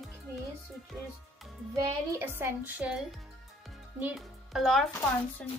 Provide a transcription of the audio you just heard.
Crease, which is very essential, need a lot of concentration.